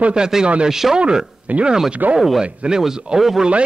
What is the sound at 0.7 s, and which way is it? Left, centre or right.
Speech, centre.